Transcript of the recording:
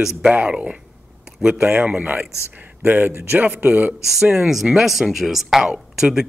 This battle with the Ammonites, that Jephtah sends messengers out to the